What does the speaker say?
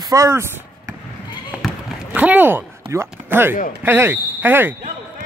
First. Come on. You, hey, hey, hey, hey, hey.